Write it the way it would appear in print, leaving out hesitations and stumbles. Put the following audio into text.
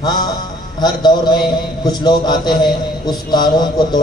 हाँ, हर दौर में कुछ लोग आते हैं उस कानून को तोड़।